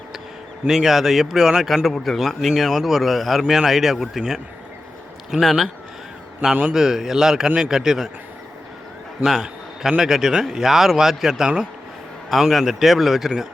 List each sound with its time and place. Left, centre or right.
0.7 s speech: centre
1.6 s a man's voice: centre
6.4 s a man's voice: centre
9.2 s a man's voice: centre